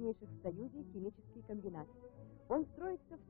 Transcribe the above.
В Союзе химический комбинат. Он строится в